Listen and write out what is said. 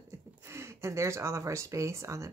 And there's all of our space on the